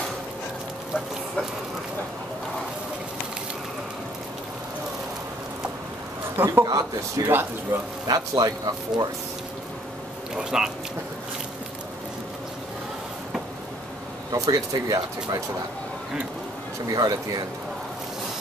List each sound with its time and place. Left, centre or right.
6.3 s speech: right
6.6 s speech: right
7.2 s speech: right
8.1 s speech: right
10.3 s speech: centre
14.3 s speech: right
16.9 s speech: right